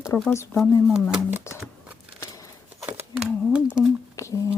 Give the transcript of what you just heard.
Про вас в даний момент. Його думки.